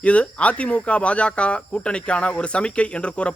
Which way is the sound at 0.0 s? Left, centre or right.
Left.